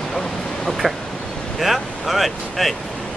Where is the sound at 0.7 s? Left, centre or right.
Centre.